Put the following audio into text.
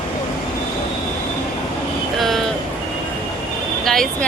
तर गाईज, मी.